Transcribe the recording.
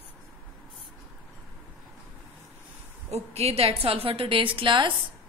Okay, that's all for today's class.